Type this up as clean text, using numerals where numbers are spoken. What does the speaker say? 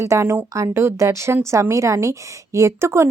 వెళ్తాను అంటూ దర్శన్ సమీరాని ఎత్తుకొని.